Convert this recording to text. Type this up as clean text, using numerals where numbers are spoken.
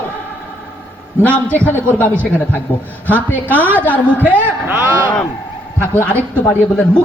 নাম যেখানে করবে আমি সেখানে থাকবো। হাতে কাজ আর মুখে নাম। ঠাকুর আরেকটু বাড়িয়ে বললেন,